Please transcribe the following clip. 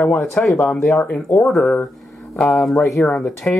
I want to tell you about them, they are in order right here on the tail.